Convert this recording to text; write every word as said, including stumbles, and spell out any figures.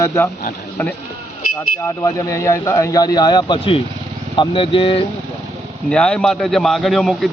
હતા અને રાત્રે આઠ વાગે અમે અહીંયા હતા. અહીં ગાડી આવ્યા પછી અમને જે ન્યાય માટે જે માગણીઓ મૂકી.